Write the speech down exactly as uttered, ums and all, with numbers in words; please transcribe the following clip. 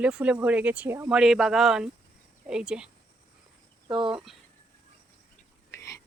ফুলে ফুলে ভরে গেছে আমার এই বাগান। এই যে তো।